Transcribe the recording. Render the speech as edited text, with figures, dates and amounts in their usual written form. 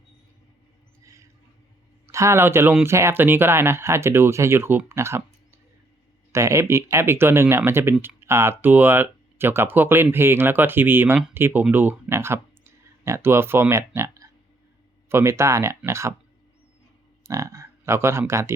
ถ้าเราจะลงแค่แอปตัวนี้ก็ได้นะ ถ้าจะดูแค่ YouTube นะครับ แต่แอปอีกตัวหนึ่งเนี่ยมันจะเป็นตัวเกี่ยวกับพวกเล่นเพลงแล้วก็ทีวีมั้งที่ผมดูนะครับ เนี่ยตัว format เนี่ย Formata เนี่ยนะครับ เราก็ทำการติด